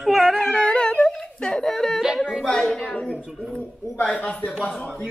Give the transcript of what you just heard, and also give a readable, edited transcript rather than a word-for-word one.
Ou bay pastè pwason?